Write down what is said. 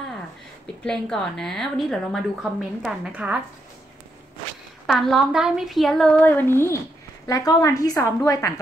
ปิดเพลงก่อนนะ วันนี้เดี๋ยวเรามาดูคอมเมนต์กันนะคะ ตันร้องได้ไม่เพี้ยนเลยวันนี้ และก็วันที่ซ้อมด้วยตัน